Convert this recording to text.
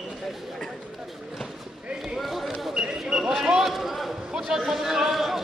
Was goed. Goed zo,